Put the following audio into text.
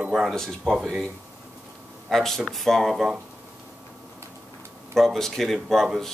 Around us is poverty, absent father, brothers killing brothers.